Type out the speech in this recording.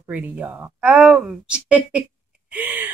Pretty, y'all. OMG.